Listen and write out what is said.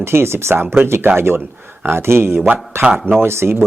ที่ 13 พฤศจิกายน ที่วัดธาตุน้อยศรีบุ